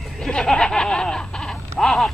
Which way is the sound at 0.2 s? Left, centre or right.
Centre.